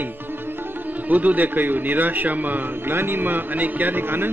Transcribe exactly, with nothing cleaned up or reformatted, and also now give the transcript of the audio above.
હુદહુદે કહ્યું, નિરાશામાં, ગ્લાનીમાં અને ક્યારેક આનંદ.